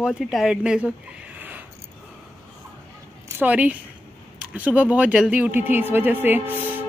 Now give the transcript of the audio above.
बहुत ही tiredness, sorry, सुबह बहुत जल्दी उठी थी इस वजह से।